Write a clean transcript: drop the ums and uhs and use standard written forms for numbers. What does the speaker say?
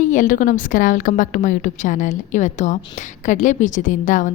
ಎಲ್ರಿಗೂ ನಮಸ್ಕಾರ, welcome back to my YouTube channel. ಇವತ್ತು ಕಡಲೆ ಬೀಜದಿಂದ ಒಂದು